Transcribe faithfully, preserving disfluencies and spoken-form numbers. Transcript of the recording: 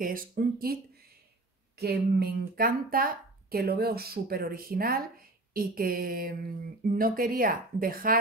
Que es un kit que me encanta, que lo veo súper original y que no quería dejar.